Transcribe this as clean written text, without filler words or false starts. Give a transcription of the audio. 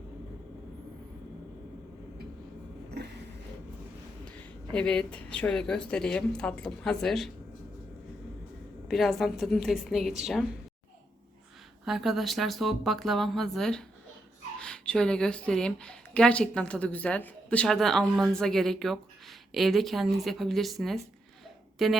Evet, şöyle göstereyim. Tatlım hazır. Birazdan tadım testine geçeceğim. Arkadaşlar, soğuk baklavam hazır. Şöyle göstereyim. Gerçekten tadı güzel. Dışarıdan almanıza gerek yok. Evde kendiniz yapabilirsiniz.